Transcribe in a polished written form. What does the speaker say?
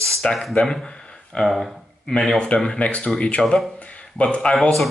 Stack them, many of them next to each other. But I've also